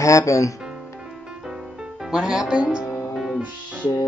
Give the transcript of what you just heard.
Happened? What happened? Oh shit.